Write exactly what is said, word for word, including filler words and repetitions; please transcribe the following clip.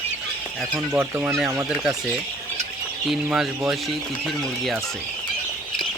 এখন বর্তমানে আমাদের কাছে তিন মাস বয়সী তিথির মুরগি আছে।